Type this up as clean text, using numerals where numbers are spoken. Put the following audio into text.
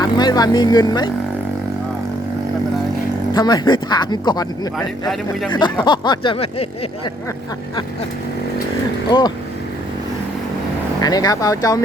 ามไหมว่ามีเงินไหม ไม่เป็นไร ทำไมไม่ถามก่อน ลายนิ้วมือยังมีครับ อ๋อใช่ไหมโอ้อันนี้ครับเอาเจ้า